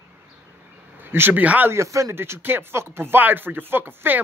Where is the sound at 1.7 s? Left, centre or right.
Right.